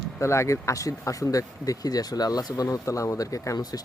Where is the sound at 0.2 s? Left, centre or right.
Left.